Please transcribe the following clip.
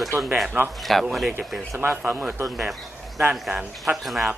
ต้นแบบเนาะ ครับ ลุงอเนกจะเป็น smart farmer ต้นแบบด้านการพัฒนา